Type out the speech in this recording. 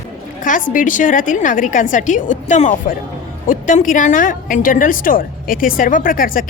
खास बीड शहरातील नागरिकांसाठी उत्तम ऑफर. उत्तम किराणा and general store येथे सर्व प्रकारचा.